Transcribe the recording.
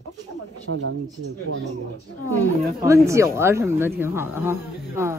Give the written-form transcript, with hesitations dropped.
像咱们记得过那个温酒啊什么的挺好的哈。嗯。